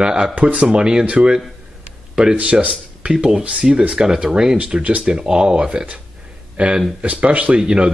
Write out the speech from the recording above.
I put some money into it, but it's just, people see this gun at the range, they're just in awe of it. And especially, you know,